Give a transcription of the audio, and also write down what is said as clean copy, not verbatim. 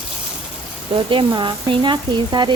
તો તેમાં પાણી નાખી સારી.